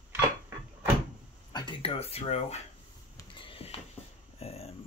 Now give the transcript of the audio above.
I did go through and